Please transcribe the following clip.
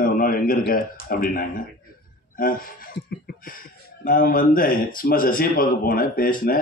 ஒரு நாள் எங்கே இருக்க அப்படின்னாங்க. நான் வந்தேன், சும்மா சசியை பார்க்க போனேன், பேசினேன்.